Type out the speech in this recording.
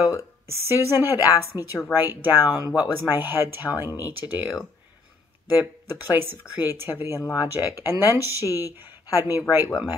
Susan had asked me to write down what was my head telling me to do, the place of creativity and logic. And then she had me write what my